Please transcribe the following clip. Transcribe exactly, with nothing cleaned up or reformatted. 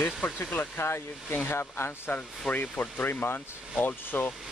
This particular car you can have OnStar free for three months. Also,